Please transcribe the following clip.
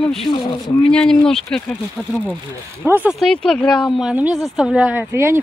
В общем, у меня немножко как бы по-другому. Просто стоит программа, она меня заставляет, и я не